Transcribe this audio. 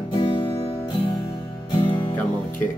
Got them on the kick.